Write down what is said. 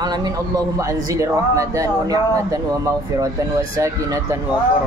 Alamin. Allahumma anzil rahmatan wa ni'matan wa maghfiratan wa sakinatan wa.